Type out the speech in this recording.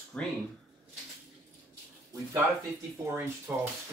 Screen. We've got a 54-inch tall screen.